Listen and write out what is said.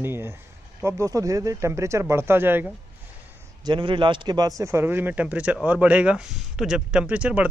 है। तो अब दोस्तों धीरे धीरे टेम्परेचर बढ़ता जाएगा। जनवरी लास्ट के बाद से फरवरी में टेम्परेचर और बढ़ेगा। तो जब टेम्परेचर बढ़ता